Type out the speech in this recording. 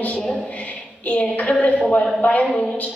Y el club de fútbol Bayern Múnich.